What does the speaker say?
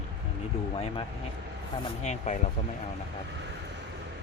อันนี้ดูไหมมาถ้ามันแห้งไปเราก็ไม่เอานะครับ